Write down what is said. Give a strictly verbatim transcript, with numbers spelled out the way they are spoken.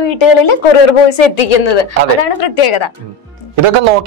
വീട്ടുകളിൽ courier boys എത്തിക്കുന്നത്, അതാണ് പ്രത്യേകത. ഇതൊക്കെ നോക്കി.